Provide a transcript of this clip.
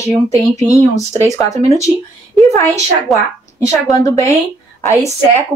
De um tempinho, uns 3, 4 minutinhos, e vai enxaguar, enxaguando bem, aí seca.